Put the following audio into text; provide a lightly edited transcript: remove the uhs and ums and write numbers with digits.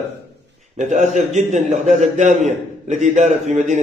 نتأسف جدا للأحداث الدامية التي دارت في مدينة.